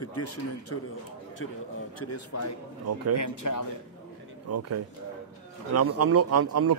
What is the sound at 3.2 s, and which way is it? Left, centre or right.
Speech, left.